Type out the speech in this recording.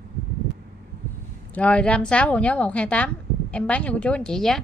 Rồi RAM 6 bộ nhớ 128, em bán cho cô chú anh chị giá.